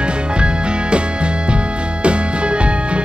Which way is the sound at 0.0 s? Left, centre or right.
Right.